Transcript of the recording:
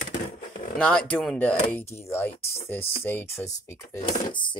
Not doing the LED lights this stage just because it's